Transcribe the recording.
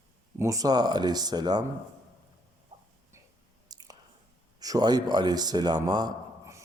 Musa aleyhisselam Şuayb aleyhisselama.